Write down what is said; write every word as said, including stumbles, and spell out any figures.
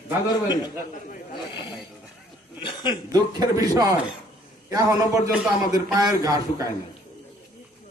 দাদার বাড়ি। দুঃখের বিষয়, এখনো পর্যন্ত আমাদের পায়ের ঘা শুকায় না।